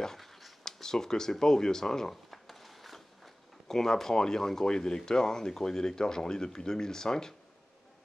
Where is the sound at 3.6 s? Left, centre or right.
Centre.